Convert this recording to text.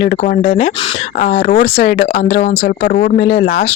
ಹಿಡ್ಕೊಂಡೇನೆ road side, ಅಂದರೆ ಒಂದು ಸ್ವಲ್ಪ ರೋಡ್ ಮೇಲೆ ಲಾಸ್ಟ್.